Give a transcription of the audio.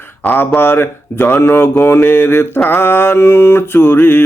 আবার জনগণের ত্রাণ চুরি।